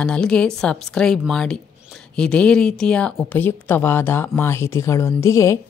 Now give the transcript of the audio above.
ಚಾನಲ್ಗೆ ಸಬ್ಸ್ಕ್ರೈಬ್ ಮಾಡಿ. ಇದೇ ರೀತಿಯ ಉಪಯುಕ್ತವಾದ ಮಾಹಿತಿಗಳೊಂದಿಗೆ.